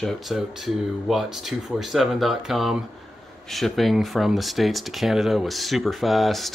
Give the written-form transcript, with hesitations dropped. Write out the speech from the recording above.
Shouts out to watts247.com. Shipping from the States to Canada was super fast.